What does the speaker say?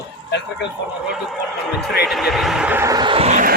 Electrical road మనం venture వేయడం జరిగింది.